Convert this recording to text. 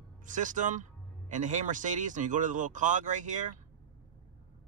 System and the Hey Mercedes, and you go to the little cog right here.